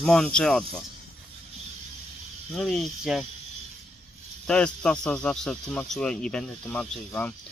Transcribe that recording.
Mądrze od was. No widzicie, to jest to, co zawsze tłumaczyłem i będę tłumaczyć wam.